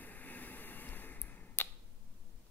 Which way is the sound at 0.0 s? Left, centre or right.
Left.